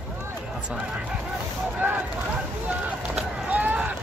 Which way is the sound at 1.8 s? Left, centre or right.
Right.